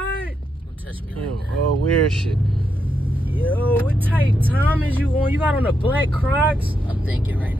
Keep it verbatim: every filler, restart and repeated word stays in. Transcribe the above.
Don't touch me like that. Oh, weird shit. Yo, what type time is you on? You got on the black Crocs? I'm thinking right